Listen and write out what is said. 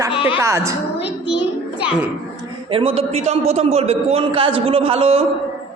চারটে কাজ। 2, 3, 4। এর মধ্যে প্রীতম প্রথম বলবে কোন কাজগুলো ভালো।